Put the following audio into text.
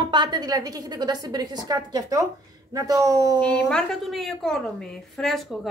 Πάτε δηλαδή και έχετε κοντά στην περιοχή σας κάτι και αυτό, να το. Η μάρκα του είναι η Economy. Φρέσκο.